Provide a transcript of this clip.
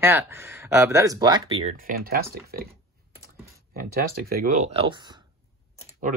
Hat. But that is Blackbeard. Fantastic fig. Fantastic fig. A little elf. Lord of